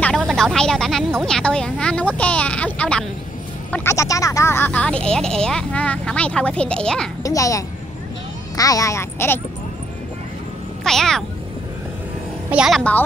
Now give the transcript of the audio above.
Đâu có đồ thay đâu, tại anh ngủ nhà tôi nó quất cái áo đầm. Áo cho đó đó đó, đi ỉa đi ỉa ha, không ai thôi quay phim đi ỉa à. Đứng dây rồi. Rồi rồi rồi, ỉa đi. Có ỉa không? Bây giờ làm bộ.